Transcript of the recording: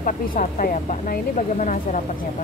Tempat wisata ya Pak. Nah ini bagaimana hasil rapatnya Pak?